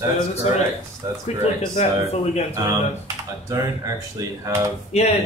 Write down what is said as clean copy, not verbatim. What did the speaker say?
That's correct. That's correct. Quick look at that before we get into Windows. I don't actually have. Yeah,